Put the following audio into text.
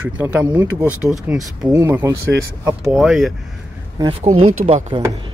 Então tá muito gostoso com espuma, quando você apoia, né? Ficou muito bacana.